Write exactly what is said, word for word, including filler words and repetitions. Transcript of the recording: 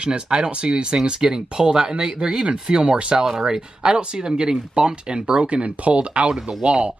Is I don't see these things getting pulled out, and they, they even feel more solid already. I don't see them getting bumped and broken and pulled out of the wall.